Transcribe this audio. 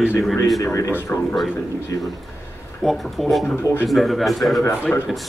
Really, really strong growth in New Zealand. What proportion is that of our total fleet? It's